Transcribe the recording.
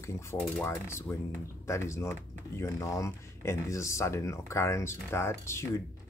Looking for words when that is not your norm, and this is sudden occurrence that should.